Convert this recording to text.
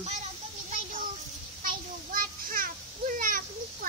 ไปดูวาดภาพกุหลาบดีกว่า